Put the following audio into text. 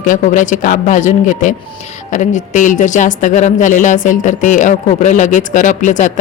सुक्या खोबऱ्याचे काप भाजून घेते, कारण तेल जर जास्त गरम झालेलं असेल तर ते खोबरं लगेच करपलं जातं.